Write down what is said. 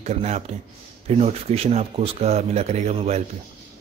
करना है आपने, फिर नोटिफिकेशन आपको उसका मिला करेगा मोबाइल पे।